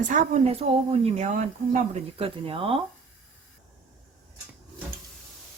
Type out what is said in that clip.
4분에서 5분이면 콩나물은 익거든요.